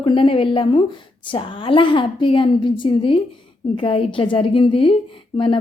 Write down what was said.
వెళ్ళాము. చాలా హ్యాపీగా అనిపించింది. ఇంకా ఇట్లా జరిగింది మన.